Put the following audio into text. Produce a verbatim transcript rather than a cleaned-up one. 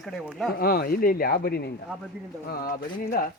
ಕಡೆ ಹೋಗ್ಲಾ? ಹಾಂ, ಇಲ್ಲಿ ಇಲ್ಲಿ ಆ ಬದಿನಿಂದ. ಆ ಬದಿನಿಂದ. ಹಾಂ, ಆ ಬದಿನಿಂದ.